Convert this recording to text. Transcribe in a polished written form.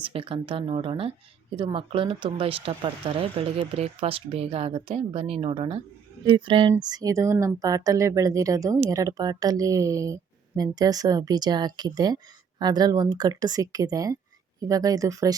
ಬೇಕಂತ ನೋಡೋಣ. ಇದು ಮಕ್ಕಳು ತುಂಬ ಇಷ್ಟಪಡ್ತಾರೆ. ಬೆಳಗ್ಗೆ ಬ್ರೇಕ್ಫಾಸ್ಟ್ ಬೇಗ ಆಗುತ್ತೆ. ಬನ್ನಿ ನೋಡೋಣ. ಫ್ರೆಂಡ್ಸ್, ಇದು ನಮ್ಮ ಪಾಟಲ್ಲೇ ಬೆಳೆದಿರೋದು. ಎರಡು ಪಾಟಲ್ಲಿ ಮೆಂತ್ಯ ಬೀಜ ಹಾಕಿದ್ದೆ, ಅದರಲ್ಲಿ ಒಂದು ಕಟ್ಟು ಸಿಕ್ಕಿದೆ. ಇವಾಗ ಇದು ಫ್ರೆಶ್.